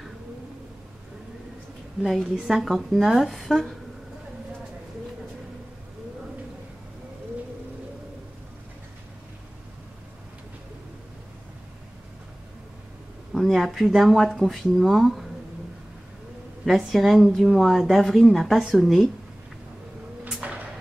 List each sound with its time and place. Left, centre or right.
2.4 s a woman's voice: centre
13.3 s speech: centre
16.6 s a woman's voice: centre
20.4 s music: right